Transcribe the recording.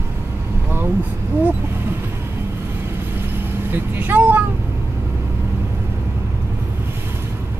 Oh, dit is zo lang.